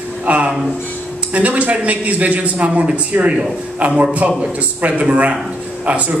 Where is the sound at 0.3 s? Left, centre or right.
Right.